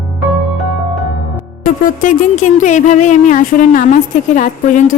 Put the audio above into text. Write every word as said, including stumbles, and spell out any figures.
তো প্রত্যেক দিন কিন্তু এইভাবেই আমি আসরের নামাজ থেকে রাত পর্যন্ত।